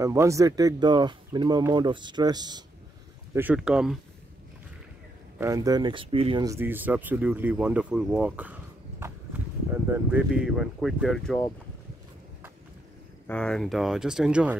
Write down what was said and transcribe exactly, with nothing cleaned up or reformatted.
And once they take the minimum amount of stress, they should come and then experience these absolutely wonderful walk, and then maybe even quit their job and uh, just enjoy.